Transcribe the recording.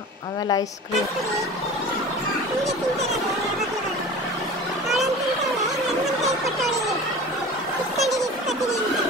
ಆಮೇಲೆ ice cream.